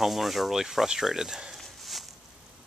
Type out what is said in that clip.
Homeowners are really frustrated.